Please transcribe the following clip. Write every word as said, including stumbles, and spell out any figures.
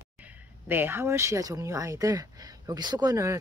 네, 하월시아 종류 아이들 여기 수건을.